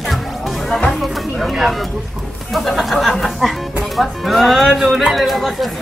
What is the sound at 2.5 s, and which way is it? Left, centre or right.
Speech, centre.